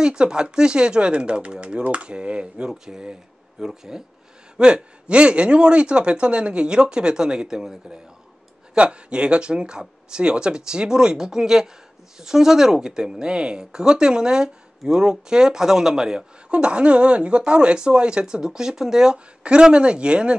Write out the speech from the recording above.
받듯이 해줘야 된다고요. 요렇게, 요렇게, 요렇게. 왜? 얘 enumerate가 뱉어내는 게 이렇게 뱉어내기 때문에 그래요. 그러니까 얘가 준 값이 어차피 zip으로 묶은 게 순서대로 오기 때문에 그것 때문에 요렇게 받아온단 말이에요. 그럼 나는 이거 따로 X, Y, Z 넣고 싶은데요. 그러면은 얘는